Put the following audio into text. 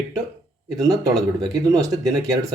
ಇಟ್ಟು ಇದನ್ನು ತೊಳೆದು ಬಿಡಬೇಕು. ಇದನ್ನು ಅಷ್ಟೇ ದಿನಕ್ಕೆ 2.